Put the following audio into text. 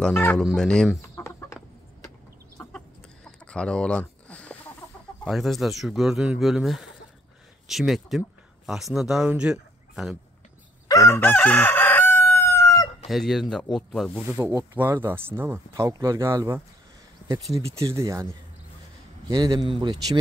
Lan oğlum benim. Kara oğlan. Arkadaşlar şu gördüğünüz bölüme çim ektim. Aslında daha önce yani benim bahçemin her yerinde ot var. Burada da ot vardı aslında ama tavuklar galiba hepsini bitirdi yani. Yeniden ben buraya çim